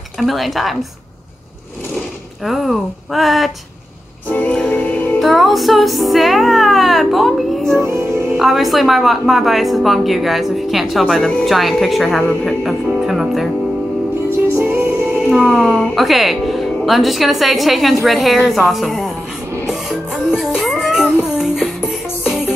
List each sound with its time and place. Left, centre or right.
0.2 s a woman's voice: centre
2.4 s a woman's voice: centre
4.5 s music: centre
5.2 s music: centre
7.8 s music: right
8.4 s a woman's voice: centre
14.6 s a woman's voice: centre
19.7 s music: centre